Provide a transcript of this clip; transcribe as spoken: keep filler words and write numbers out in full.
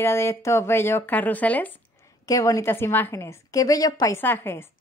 De estos bellos carruseles? Qué bonitas imágenes, qué bellos paisajes.